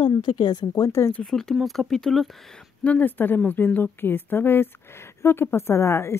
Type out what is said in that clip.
Que ya se encuentra en sus últimos capítulos, donde estaremos viendo que esta vez lo que pasará es.